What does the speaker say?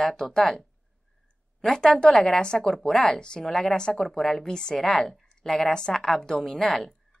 Total. No es tanto la grasa corporal, sino la grasa corporal visceral, la grasa abdominal.